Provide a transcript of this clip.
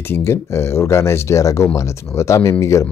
Meeting ን organized ያደረገው ማለት ነው። በጣም የሚገርም።